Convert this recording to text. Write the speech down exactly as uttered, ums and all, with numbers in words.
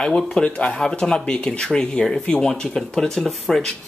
I would put it, I have it on a baking tray here. If you want, you can put it in the fridge.